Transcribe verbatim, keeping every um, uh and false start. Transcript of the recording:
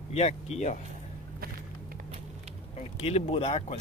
E aqui, ó, aquele buraco ali.